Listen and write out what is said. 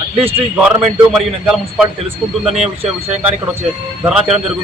At least ఈ government మరియు Nandyal municipality తెలుసుకుంటుందనే విషయం కానీ ఇక్కడ వచ్చే ధర్నా చేయడం జరుగుతుంది.